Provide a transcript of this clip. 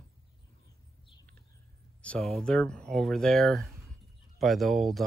So they're over there by the old